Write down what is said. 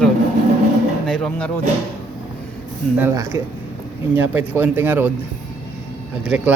Nairuam ngarud. Nalaki. Inya pay ti kuan ti ngarud. Agreklamo.